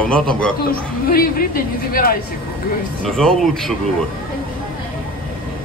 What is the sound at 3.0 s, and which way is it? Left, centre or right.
Speech, centre.